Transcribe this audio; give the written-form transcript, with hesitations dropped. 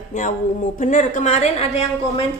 Wumu. Bener, kemarin ada yang komen.